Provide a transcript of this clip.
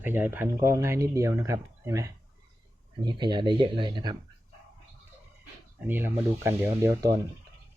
ขยายพันธุ์ก็ง่ายนิดเดียวนะครับเห็นไหม อันนี้ขยายได้เยอะเลยนะครับ อันนี้เรามาดูกันเดี๋ยวตอน